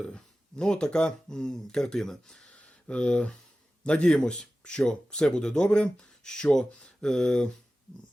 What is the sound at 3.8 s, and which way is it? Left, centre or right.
A man's voice, centre.